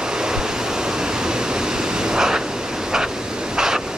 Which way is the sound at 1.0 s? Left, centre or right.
Right.